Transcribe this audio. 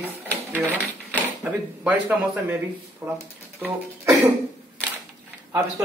ये वाला। अभी बारिश का मौसम है अभी थोड़ा, तो आप इसको।